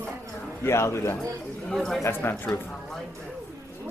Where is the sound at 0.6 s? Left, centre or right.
Left.